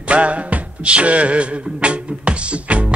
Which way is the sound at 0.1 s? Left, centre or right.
Right.